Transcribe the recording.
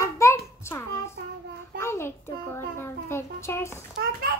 Adventures. I like to go on adventures.